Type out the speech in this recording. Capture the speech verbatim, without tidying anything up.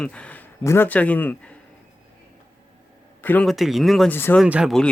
문학적인 그런 것들이 있는 건지 저는 잘 모르겠어요.